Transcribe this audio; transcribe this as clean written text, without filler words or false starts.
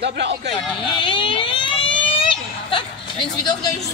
Dobra, okej. Tak? Więc widownia już.